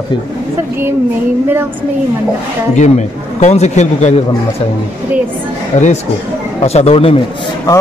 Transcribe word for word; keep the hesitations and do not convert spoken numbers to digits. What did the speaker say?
फिर? Sir game में ही, मेरा उसमें ही मन लगता है। गेम में कौन से खेल को कैरियर बनाना चाहेंगे? रेस। रेस को। अच्छा, दौड़ने में।